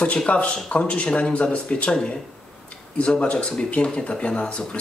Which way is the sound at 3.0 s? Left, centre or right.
Left.